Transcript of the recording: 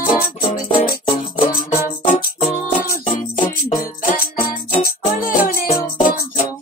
Tout petit petit bonhomme mangeait une banane. Olé olé au banjo.